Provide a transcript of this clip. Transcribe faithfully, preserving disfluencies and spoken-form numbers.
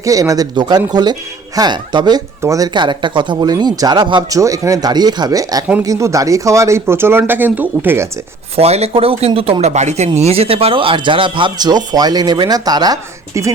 এনাদের দোকান খোলে। হ্যাঁ, তবে তোমাদেরকে আরেকটা কথা বলে নিই, যারা ভাবছো এখানে দাঁড়িয়ে খাবে, এখন কিন্তু দাঁড়িয়ে খাওয়ার এই প্রচলনটা কিন্তু উঠে গেছে। ফয়েলে করেও কিন্তু তোমরা বাড়িতে নিয়ে যেতে পারো। আর যারা ভাবছো ফয়েলে নেবে না, তারা টিফিন।